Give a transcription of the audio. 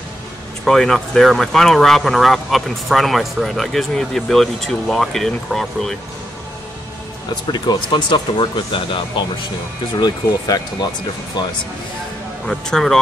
It's probably enough there. My final wrap, I'm gonna wrap up in front of my thread. That gives me the ability to lock it in properly. That's pretty cool. It's fun stuff to work with, that polymer chenille. Gives a really cool effect to lots of different flies. I'm gonna trim it